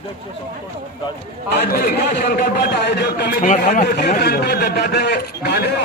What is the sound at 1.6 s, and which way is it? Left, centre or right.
A man's voice, left.